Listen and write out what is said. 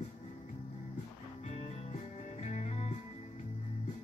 (no speech)